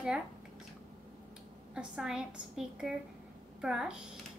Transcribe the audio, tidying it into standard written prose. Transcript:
A science beaker brush.